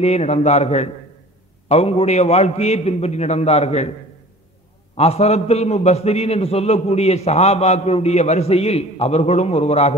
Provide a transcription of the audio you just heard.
நடந்தார்கள். அவங்களுடைய வாழ்க்கையை பின்பற்றி நடந்தார்கள். அசரத்துல் முபஸ்ஸிரீன் என்று சொல்லக்கூடிய சஹாபாக்களுடைய வரிசையில் அவர்களும் ஒருவராக.